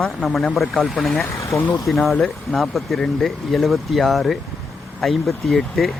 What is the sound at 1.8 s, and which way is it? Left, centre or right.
Speech, centre.